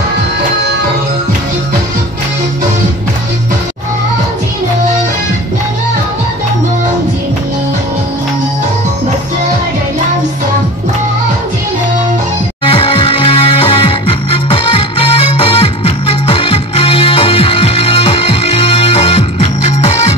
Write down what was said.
(no speech)